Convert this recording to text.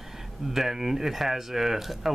Then it has a